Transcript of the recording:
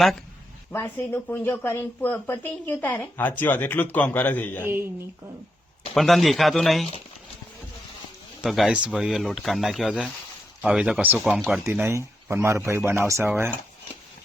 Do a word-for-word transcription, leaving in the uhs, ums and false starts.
નાખ. વાસીદું પૂંજો કરીને પ- પતી ગયું તારે. સાચી વાત, એટલું જ કામ કરે છે યાર. એ નહીં કરું. પણ તને દેખાતું નહીં. તો ગાઈસ, ભાઈએ લોટ કાઢી નાખ્યો છે. હવે તો કશું કામ કરતી નહીં, પણ મારો ભાઈ બનાવશે હવે.